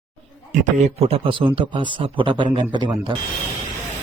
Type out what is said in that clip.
इथे 1 फुटापासून तर 5-6 फुटापर्यंत गणपती बनतात.